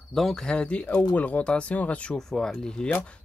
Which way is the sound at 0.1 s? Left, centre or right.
Centre.